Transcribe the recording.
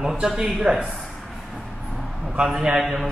乗っちゃっていいぐらいです。もう完全に相手の。